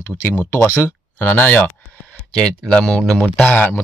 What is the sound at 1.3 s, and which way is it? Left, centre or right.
Speech, left.